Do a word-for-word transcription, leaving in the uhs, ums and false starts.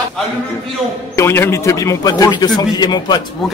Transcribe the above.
Allume le pilon. On y a mis Tebi, mon pote, Tebi de sanglier, mon pote. Mon